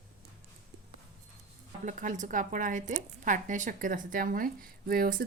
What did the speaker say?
आपलं खालचं कापड आहे ते फाटण्याची शक्यता असते, त्यामुळे व्यवस्थित.